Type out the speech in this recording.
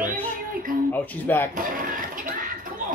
Oh, she's back.